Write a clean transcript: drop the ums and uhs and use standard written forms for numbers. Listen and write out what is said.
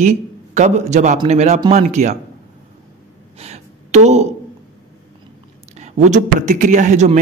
कब? जब आपने मेरा अपमान किया। तो वो जो प्रतिक्रिया है जो मैं